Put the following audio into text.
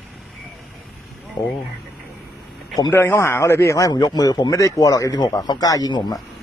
โอ้ ผมเดินเข้าหาเขาเลยพี่เขาให้ผมยกมือผมไม่ได้กลัวหรอก M16 อ่ะเขากล้ายิงผมอ่ะ